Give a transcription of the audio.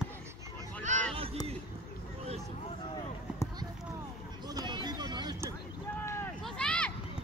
Škoda, výborná, ešte.